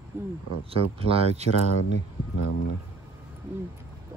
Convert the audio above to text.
អត់សូវផ្លែច្រើននេះឆ្នាំនេះ។